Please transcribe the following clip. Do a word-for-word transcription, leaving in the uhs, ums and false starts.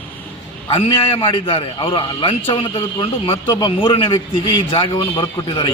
ಅನ್ಯಾಯ ಮಾಡಿದ್ದಾರೆ. ಅವರು ಲಂಚವನ್ನು ತೆಗೆದುಕೊಂಡು ಮತ್ತೊಬ್ಬ ಮೂರನೇ ವ್ಯಕ್ತಿಗೆ ಈ ಜಾಗವನ್ನು ಬರೆದುಕೊಟ್ಟಿದ್ದಾರೆ.